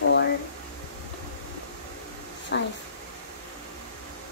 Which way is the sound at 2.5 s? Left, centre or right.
Left.